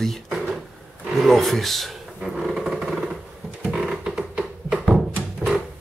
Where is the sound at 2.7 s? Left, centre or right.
Centre.